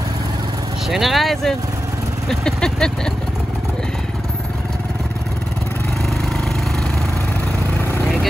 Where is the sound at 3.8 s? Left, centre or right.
Centre.